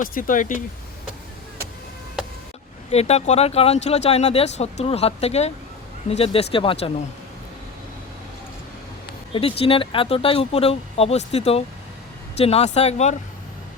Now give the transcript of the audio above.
অবস্থিত এটি। এটা করার কারণ ছিল চায়নাদের শত্রুর হাত থেকে নিজের দেশকে বাঁচানো। এটি চীনের এতটাই উপরে অবস্থিত যে নাসা একবার।